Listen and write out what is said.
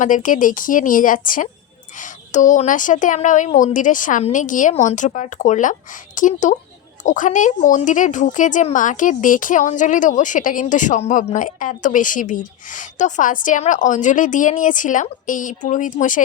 আমাদেরকে দেখিয়ে নিয়ে যাচ্ছেন। তো ওনার সাথে আমরা ওই মন্দিরের সামনে গিয়ে মন্ত্রপাঠ করলাম, কিন্তু ওখানে মন্দিরে ঢুকে যে মাকে দেখে অঞ্জলি দেবো সেটা কিন্তু সম্ভব নয়, এত বেশি ভিড়। তো ফার্স্টে আমরা অঞ্জলি দিয়ে নিয়েছিলাম এই পুরোহিত মশাই।